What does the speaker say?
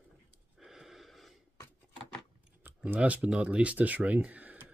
And last but not least, this ring.